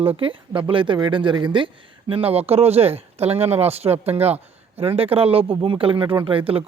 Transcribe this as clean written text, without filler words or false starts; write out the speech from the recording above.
డబ్బులు అయితే వేయడం జరిగింది. నిన్న ఒక్కరోజే తెలంగాణ రాష్ట్ర వ్యాప్తంగా 2 ఎకరాల లోపు భూమి కలిగినటువంటి రైతులకు